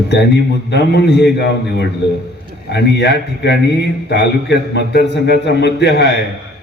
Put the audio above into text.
त्यांनी मुद्दामून हे गाव निवडलं आणि या ठिकाणी तालुक्यात मतदारसंघाचा मध्य हा आहे.